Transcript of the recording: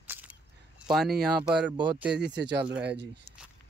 पानी यहाँ पर बहुत तेज़ी से चल रहा है जी।